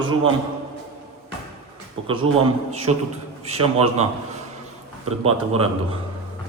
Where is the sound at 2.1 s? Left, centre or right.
Centre.